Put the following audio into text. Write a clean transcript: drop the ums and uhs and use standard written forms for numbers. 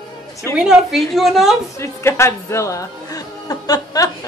Do we not feed you enough? She's Godzilla.